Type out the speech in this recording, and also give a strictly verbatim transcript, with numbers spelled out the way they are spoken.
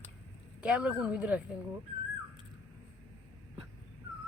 Camera কোন ভিতরে রাখতেন গো?